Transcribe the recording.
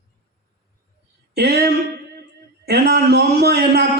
એમ એના નોમમાં, એના.